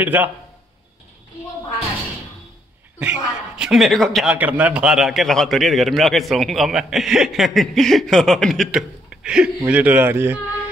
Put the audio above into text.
जा। तो मेरे को क्या करना है, बाहर आके रात हो रही है, घर में आके सोऊंगा मैं। नहीं तो मुझे डरा रही है।